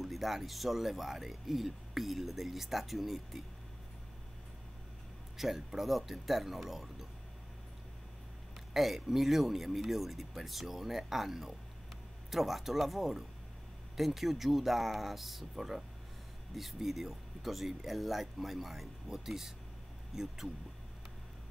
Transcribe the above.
Da risollevare il PIL degli Stati Uniti, cioè il prodotto interno lordo. E milioni e milioni di persone hanno trovato lavoro. Thank you, Judas, for this video because it enlightened my mind what is YouTube.